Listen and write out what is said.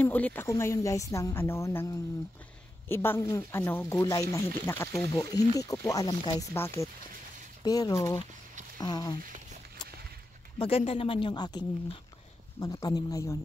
Ulit ako ngayon guys ng ibang gulay na hindi nakatubo. Hindi ko po alam guys bakit. Pero maganda naman yung aking mga tanim ngayon.